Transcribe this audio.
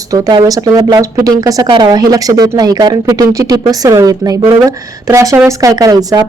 असतो त्यावेळेस आपल्याला ब्लाऊज फिटिंग कसा करावा हे लक्ष देत नाही, कारण फिटिंगची टिपच सरळ येत नाही, बरोबर. तर अशा वेळेस काय करायचं?